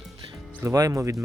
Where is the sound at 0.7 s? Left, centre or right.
Right.